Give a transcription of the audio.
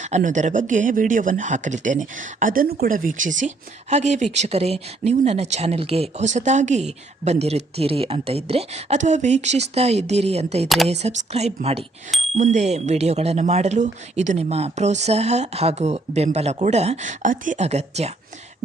ಅನ್ನೋದರ ಬಗ್ಗೆ ವಿಡಿಯೋವನ್ನು ಹಾಕಲಿದ್ದೇನೆ. ಅದನ್ನು ಕೂಡ ವೀಕ್ಷಿಸಿ. ಹಾಗೆಯೇ ವೀಕ್ಷಕರೇ, ನೀವು ನನ್ನ ಚಾನೆಲ್ಗೆ ಹೊಸದಾಗಿ ಬಂದಿರುತ್ತೀರಿ ಅಂತ ಇದ್ದರೆ ಅಥವಾ ವೀಕ್ಷಿಸ್ತಾ ಇದ್ದೀರಿ ಅಂತ ಇದ್ದರೆ ಸಬ್ಸ್ಕ್ರೈಬ್ ಮಾಡಿ. ಮುಂದೆ ವಿಡಿಯೋಗಳನ್ನು ಮಾಡಲು ಇದು ನಿಮ್ಮ ಪ್ರೋತ್ಸಾಹ ಹಾಗೂ ಬೆಂಬಲ ಕೂಡ ಅತಿ ಅಗತ್ಯ.